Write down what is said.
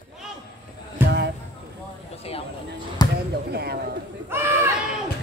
Cho em. Em được nhà mà.